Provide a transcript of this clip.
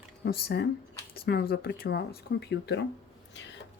Усе, знову запрацювала з комп'ютером.